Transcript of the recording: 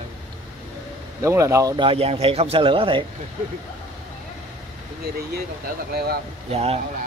Đúng là đồ vàng thiệt không sợ lửa thiệt. Đi với công tử Bạc Liêu không? Dạ.